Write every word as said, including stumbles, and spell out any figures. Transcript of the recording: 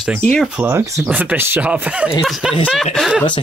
Earplugs? That's a bit sharp. It's, it's a bit, that's a